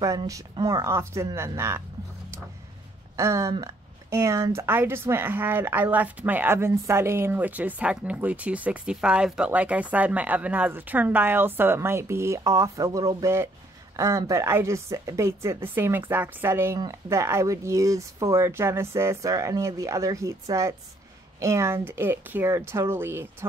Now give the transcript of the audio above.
Sponge more often than that. And I just went ahead, I left my oven setting, which is technically 265, but like I said, my oven has a turn dial, so it might be off a little bit. But I just baked it the same exact setting that I would use for Genesis or any of the other heatsets, and it cured totally,